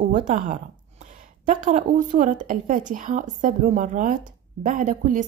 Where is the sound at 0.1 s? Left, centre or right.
Right.